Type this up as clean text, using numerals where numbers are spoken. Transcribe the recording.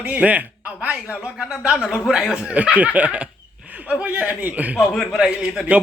นี่ เนี่ย เอามาอีกแล้วรถคันดำๆน่ะรถผู้ใดวะ โอ้ยพ่อใหญ่อันนี้บอกเพื่อนผู้ใดอีหลีตัวนี้